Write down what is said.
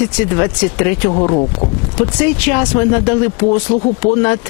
2023 року. По цей час ми надали послугу понад